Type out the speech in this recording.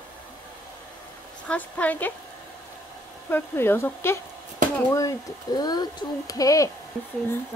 48개? Purple 6개? 네. 골드 2개. 할 수 있어.